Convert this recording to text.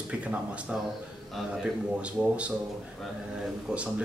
Picking up my style a bit more as well. So we've got some.